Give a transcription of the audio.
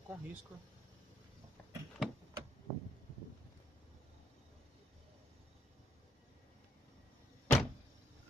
Com risco.